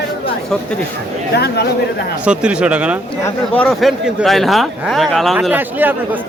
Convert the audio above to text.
3600। 3600 টাকা না? আপনার বড় ফ্রেন্ড কিন্তু। তাই না? যাক, আলহামদুলিল্লাহ। আসলে আপনার।